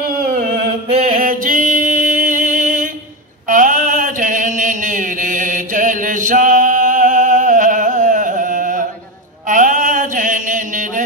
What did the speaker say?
जी आजन निर्जल शाह, आजन।